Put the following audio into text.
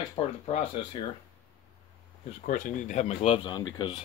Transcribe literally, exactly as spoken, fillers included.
Next part of the process here is, of course, I need to have my gloves on because